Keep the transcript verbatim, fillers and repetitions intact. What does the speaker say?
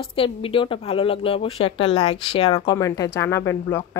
আজকের ভিডিওটা ভালো লাগলে অবশ্যই একটা লাইক, শেয়ার আর কমেন্টে জানাবেন ব্লগটা।